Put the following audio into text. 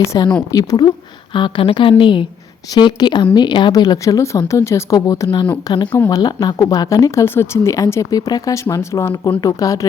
చేశాను. ఇప్పుడు ఆ కనకాన్ని షేక్కి అమ్మి 50 లక్షలు సొంతం చేసుకోబోతున్నాను. కనకం వల్ల నాకు బాగానే కలిసి వచ్చింది అని చెప్పి ప్రకాష్ మనసులో అనుకుంటూ కార్.